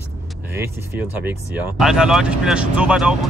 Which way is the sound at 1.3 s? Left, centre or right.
Centre.